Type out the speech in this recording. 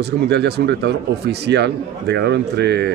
Consejo Mundial ya es un retador oficial de ganador entre